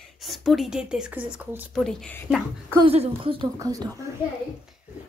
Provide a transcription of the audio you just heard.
Spuddy did this because it's called Spuddy. Now, close the door, close the door, close the door. Okay.